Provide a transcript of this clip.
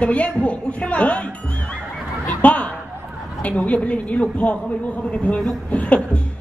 จะมาแย่งผัวกูใช่ไหม เฮ้ย ไอ้บ้า ไอ้หนูอย่าไปเล่นอย่างนี้ลูกพ่อเขาไม่รู้เขาเป็นกระเทยลูก